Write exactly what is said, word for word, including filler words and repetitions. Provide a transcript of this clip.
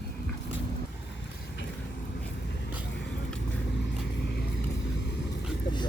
Hitam.